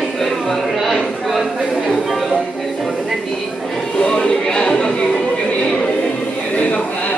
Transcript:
El barranco el cornetito colgado de un violín y el.